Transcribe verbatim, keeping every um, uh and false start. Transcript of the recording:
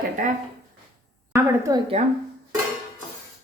കേട്ടെ, മാവെടുത്ത് വയ്ക്കാം.